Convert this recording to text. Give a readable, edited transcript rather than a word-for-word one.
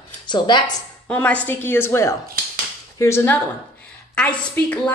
So that's on my sticky as well. Here's another one. I speak